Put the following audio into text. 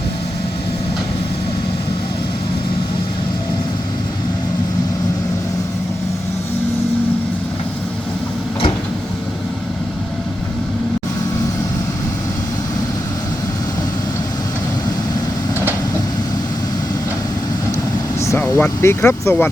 สวัสดีครับสวัส